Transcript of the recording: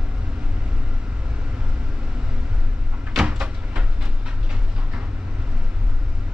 (no speech)